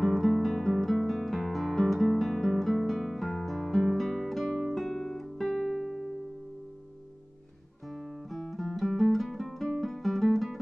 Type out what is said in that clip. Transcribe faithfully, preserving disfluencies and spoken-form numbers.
(no speech)